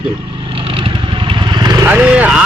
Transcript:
आणि.